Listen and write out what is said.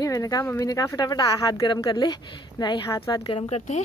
मैंने कहा, मम्मी ने कहा फटाफट हाथ गर्म कर ले, मैं आई हाथ वाथ गर्म करते हैं।